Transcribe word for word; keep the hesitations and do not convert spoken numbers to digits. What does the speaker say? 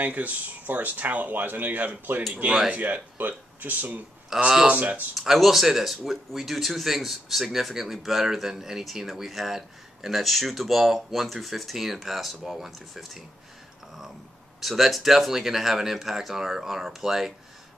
As far as talent-wise? I know you haven't played any games Right. yet, but just some Um, skill sets. I will say this. We, we do two things significantly better than any team that we've had, and that's shoot the ball one through fifteen and pass the ball one through fifteen. Um, so that's definitely gonna have an impact on our, on our play.